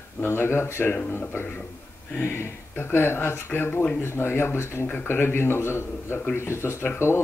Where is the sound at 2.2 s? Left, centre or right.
Left.